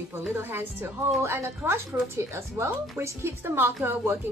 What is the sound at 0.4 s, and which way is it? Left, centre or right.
A woman's voice, right.